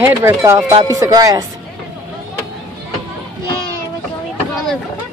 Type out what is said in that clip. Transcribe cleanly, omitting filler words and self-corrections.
Head ripped off by a piece of grass. Yeah, we're going.